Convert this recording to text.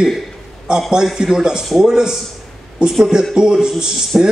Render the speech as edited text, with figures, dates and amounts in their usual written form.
A parte inferior das folhas, os protetores do sistema.